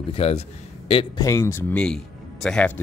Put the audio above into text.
Because it pains me to have to